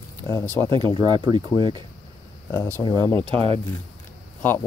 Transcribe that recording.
So I think it'll dry pretty quick. So anyway, I'm going to tie it in hot